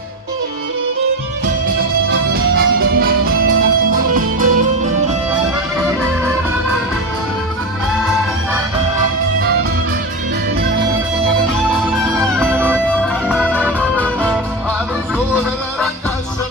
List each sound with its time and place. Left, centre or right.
2.0 s music: right
9.4 s music: right
11.9 s music: centre